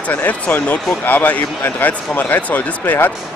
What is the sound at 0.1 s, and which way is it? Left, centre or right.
Speech, left.